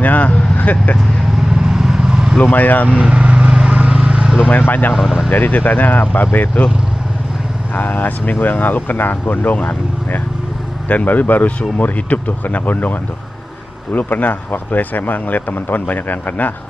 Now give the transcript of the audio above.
Lumayan panjang teman-teman. Jadi ceritanya Babe itu seminggu yang lalu kena gondongan ya. Dan Babe baru seumur hidup tuh kena gondongan tuh. Dulu pernah waktu SMA ngeliat teman-teman banyak yang kena.